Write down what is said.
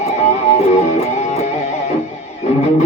(no speech)